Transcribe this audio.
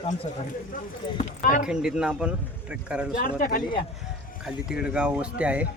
त्या खिंडीतनं आपण ट्रेक करायला सुरुवात केली. खाली तिकडे गाव वस्ती आहे.